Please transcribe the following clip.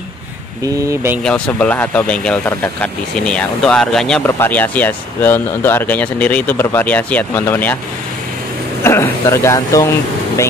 Di bengkel sebelah atau bengkel terdekat di sini ya. Untuk harganya bervariasi ya. Untuk harganya sendiri itu bervariasi ya teman-teman ya. Tergantung.